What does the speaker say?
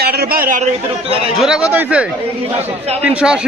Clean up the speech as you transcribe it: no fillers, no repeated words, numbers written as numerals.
জোড়া কত হয়েছে? 380।